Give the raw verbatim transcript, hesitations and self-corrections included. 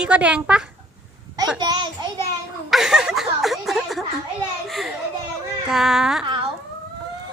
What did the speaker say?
นี่ก็แดงปะ ไอ้แดง ไอ้แดงหนึ่งไอ้แดงสองไอ้แดงสามไอ้แดงสี่ไอ้แดงห้า จ้า ขาว